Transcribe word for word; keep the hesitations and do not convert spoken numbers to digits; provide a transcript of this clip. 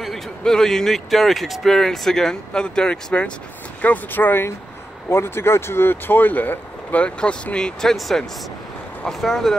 Bit of a unique Derek experience again, another Derek experience. Got off the train, wanted to go to the toilet, but it cost me ten cents. I found it.